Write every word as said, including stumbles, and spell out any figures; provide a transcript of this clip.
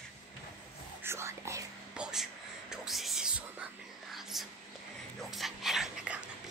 Şu an ev boş. Çok sessiz olmam lazım. Yoksa her an yakalanabilirim.